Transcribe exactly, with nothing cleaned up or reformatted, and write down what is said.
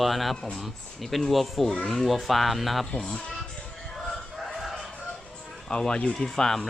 นะครับผมนี่เป็นวัวฝูงวัวฟาร์มนะครับผม เอามาอยู่ที่ฟาร์ม